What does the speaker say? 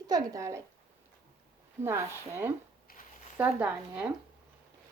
I tak dalej. Naszym zadaniem.